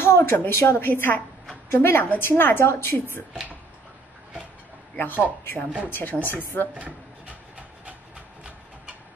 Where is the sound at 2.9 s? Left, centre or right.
Left.